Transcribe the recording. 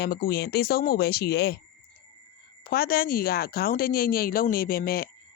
မကုရင်သေဆုံးမှုပဲရှိတယ်။ဖွားတန်းကြီးကခေါင်းတငိမ့်ငိမ့်လုံနေပေမဲ့။